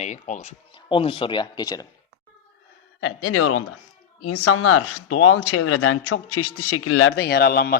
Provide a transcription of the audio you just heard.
Olur. 10. soruya geçelim. Evet, ne diyor onda? İnsanlar doğal çevreden çok çeşitli şekillerde yararlanmak.